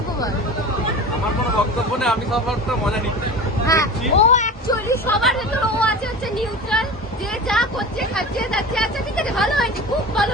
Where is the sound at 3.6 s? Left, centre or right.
Centre.